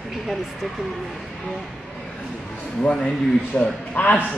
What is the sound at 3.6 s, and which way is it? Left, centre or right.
Speech, left.